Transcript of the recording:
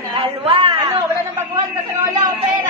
Dalawa. Ano, wala nang baguhan kasi wala akong pera.